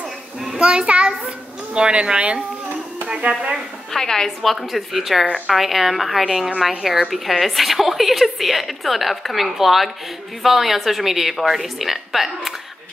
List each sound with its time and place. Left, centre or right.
0.6 s speech: right
3.9 s a woman's voice: centre